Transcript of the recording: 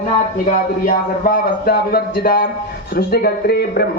ఆత్మికా తుర్యా సర్వావస్థా వివర్జిత సృష్టికర్త్రి బ్రహ్మ.